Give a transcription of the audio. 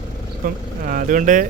അപ്പം അതുകൊണ്ട്.